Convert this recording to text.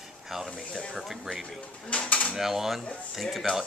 How to make that perfect gravy. From now on, think about